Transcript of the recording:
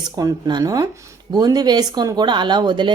వేసుకుంటున్నాను. బూందీ వేసుకొని కూడా అలా వదిలే.